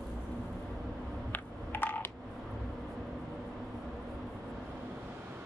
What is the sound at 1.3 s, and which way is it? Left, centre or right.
Telephone, left.